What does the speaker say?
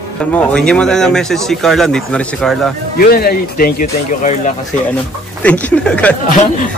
Ano mo, hingi mo na ng message si Carla. Dito na rin si Carla. Yun, ay, thank you Carla kasi ano. Thank you na agad.